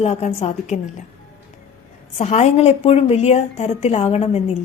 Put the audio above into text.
മനസ്സിലാക്കാൻ സാധിക്കുന്നില്ല. സഹായങ്ങൾ എപ്പോഴും വലിയ തരത്തിലാകണമെന്നില്ല.